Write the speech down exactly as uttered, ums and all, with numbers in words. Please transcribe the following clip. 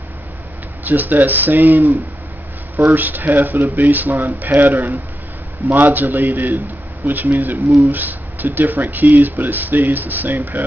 Just that same first half of the bass line pattern modulated, which means it moves to different keys, but it stays the same pattern.